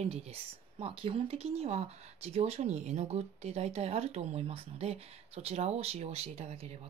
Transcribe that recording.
便利です。基本的には事業所に絵の具って大体あると思いますので、そちらを使用していただければ。